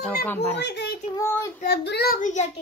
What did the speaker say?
भूल गई थी वो अब्दुल्ला भैया के।